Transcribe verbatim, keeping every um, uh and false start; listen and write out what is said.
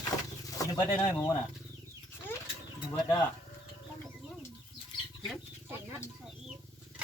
กินเบิร์ดได้น้อยหมูน่ะ กินเบิร์ดเด้อ เสร็จนะ